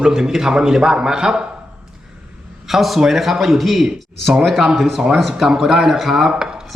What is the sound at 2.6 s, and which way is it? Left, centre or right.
A man's voice, centre.